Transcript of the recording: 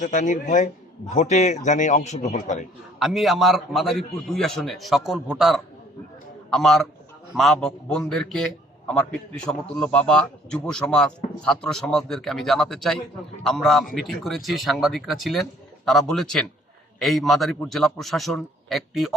তা নির্ভয়ে ভোটে জানে অংশগ্রহণ করে। আমি আমার মাদারীপুর ২ আসনে সকল ভোটার, আমার মা বোনদেরকে, আমার পিতৃ সমতুল্য বাবা, যুব সমাজ, ছাত্র সমাজদেরকে আমি জানাতে চাই, আমরা মিটিং করেছি, সাংবাদিকরা ছিলেন, তারা বলেছেন এই মাদারীপুর জেলা প্রশাসন একটি